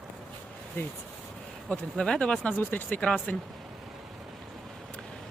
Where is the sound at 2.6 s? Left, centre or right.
Left.